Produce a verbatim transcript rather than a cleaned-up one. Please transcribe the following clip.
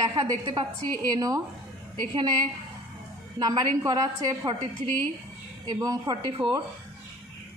লেখা দেখতে পাচ্ছি এনও। এখানে নাম্বারিং করা আছে ফর্টি থ্রি এবং ফর্টি ফোর।